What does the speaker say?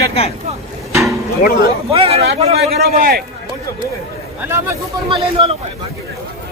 કરો ભાઈ. સુપરમાં લઈ લો.